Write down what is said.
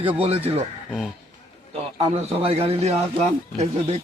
বলেছিল। তো আমরা সবাই গাড়ি নিয়ে আসলাম, এসে।